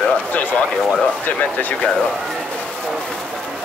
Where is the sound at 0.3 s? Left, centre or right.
Left.